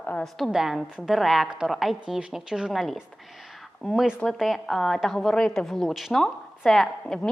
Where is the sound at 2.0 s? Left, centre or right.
Centre.